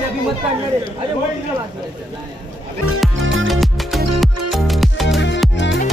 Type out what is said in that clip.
अभी मत काटना रे। अरे वो।